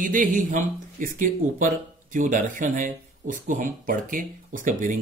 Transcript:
सीधे ही हम इसके ऊपर जो डायरेक्शन है उसको हम पढ़ के उसका बेरिंग।